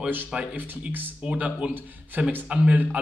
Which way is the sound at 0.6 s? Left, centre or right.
Right.